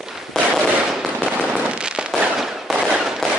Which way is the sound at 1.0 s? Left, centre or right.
Right.